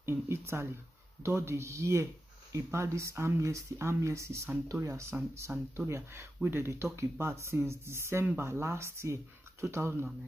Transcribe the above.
In Italy don dey hear about this amnesty, sanatoria wey dem dey talk about since December last year, 2019.